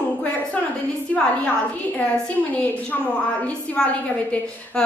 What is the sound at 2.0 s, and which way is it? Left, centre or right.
A woman's voice, centre.